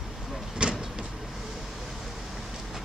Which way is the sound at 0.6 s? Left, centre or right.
Right.